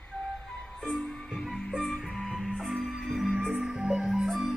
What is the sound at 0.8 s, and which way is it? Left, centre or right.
Music, centre.